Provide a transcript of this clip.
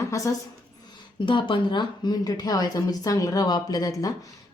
असाच 10-15 मिनटं ठेवायचा, म्हणजे चांगला रवा आपल्या त्यातला.